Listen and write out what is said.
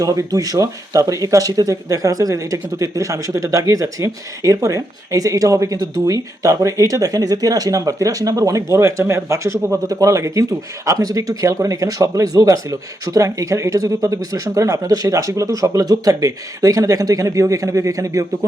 হবে 200। তারপরে 81-তে দেখা যাচ্ছে যে এটা কিন্তু 33, আমি শুধু এটা দাগিয়ে যাচ্ছি। এরপরে এই যে এটা হবে কিন্তু 2। তারপরে এইটা দেখেন, এই যে 83 নাম্বার, 83 নাম্বার অনেক বড় একটা ম্যাথ, ভাগশেষ উপপাদ্যতে করা লাগে, কিন্তু আপনি যদি একটু খেয়াল করেন এখানে সবগুলোই যোগ আসছিল, সুতরাং এখানে এটা যদি উৎপাদক বিশ্লেষণ করেন আপনাদের সেই রাশিগুলোতেও সবগুলো যোগ থাকবে। তো এখানে দেখেন তো এখানে বিয়োগ, এখানে বিয়োগ, এখানে বিয়োগ, তো কোন